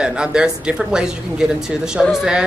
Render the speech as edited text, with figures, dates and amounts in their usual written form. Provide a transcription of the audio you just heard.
There's different ways you can get into the shoulder stand.